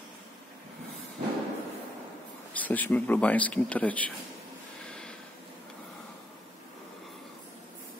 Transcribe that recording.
Jesteśmy w lubańskim Trecie.